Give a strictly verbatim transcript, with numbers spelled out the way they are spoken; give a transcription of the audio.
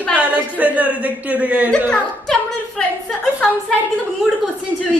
Alex എന്നെ reject ചെയ്ത് കഴിഞ്ഞു. കറക്റ്റ് നമ്മളൊരു ഫ്രണ്ട്സ് സംസാരിക്കുന്ന ഇങ്ങോട്ട് ക്വസ്റ്റ്യൻ.